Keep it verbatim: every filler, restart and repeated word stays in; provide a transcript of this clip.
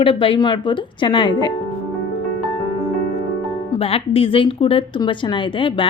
ಕೂಡ ಬೈ ಮಾಡ್ಬೋದು, ಚೆನ್ನಾಗಿದೆ. ಬ್ಯಾಕ್ ಡಿಸೈನ್ ಕೂಡ ತುಂಬ ಚೆನ್ನಾಗಿದೆ. ಬ್ಯಾಕ್.